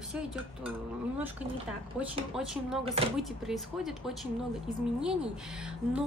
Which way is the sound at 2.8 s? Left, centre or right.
Centre.